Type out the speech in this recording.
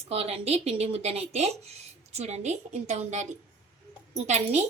చేసుకోవాలండి పిండి ముద్దనైతే. చూడండి, ఇంత ఉండాలి. ఇంకా అన్నీ.